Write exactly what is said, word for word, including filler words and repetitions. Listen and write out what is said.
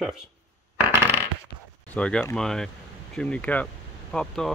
Chefs. So I got my chimney cap popped off.